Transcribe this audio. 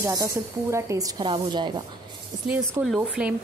जाता है, फिर पूरा टेस्ट ख़राब हो जाएगा। इसलिए इसको लो फ्लेम।